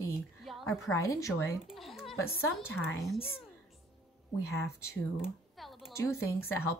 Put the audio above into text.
Our pride and joy, but sometimes we have to do things that help.